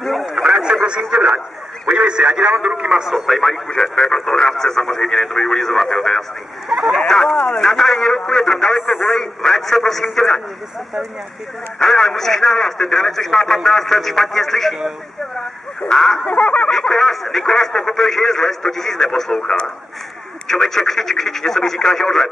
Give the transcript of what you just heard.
Vrať se, prosím tě, vrať. Podívej se, já ti dávám do ruky maso, tady malý kuře, to je pro toho dravce samozřejmě, ne to budeš ulizovat, jo, to je jasný. Tak, natáhni ruku, je tam daleko, volej, vrať se, prosím tě, vrať. Hele, ale musíš nahlas, ten dravec už má 15 let, špatně slyší. A Nikolas pochopil, že je zle, 100 000 neposlouchá. Člověče, křič, křič, něco mi říká, že odlet.